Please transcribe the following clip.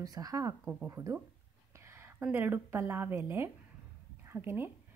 ಸಹ ಹಾಕ್ಕೋಬಹುದು. ಒಂದೆರಡು ಪಲಾವ್ ಎಲೆ, ಹಾಗೆಯೇ.